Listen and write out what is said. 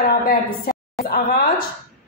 Bərabərdir 8 ağac.